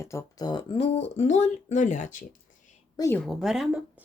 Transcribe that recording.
Тобто, ну, 0 нолячі. Ми його беремо.